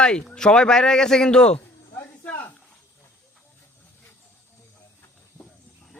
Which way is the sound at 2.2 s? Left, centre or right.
Left.